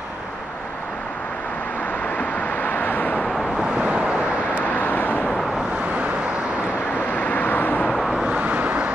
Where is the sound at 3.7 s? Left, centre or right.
Right.